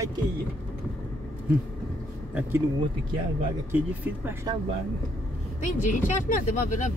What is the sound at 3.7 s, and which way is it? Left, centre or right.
Speech, centre.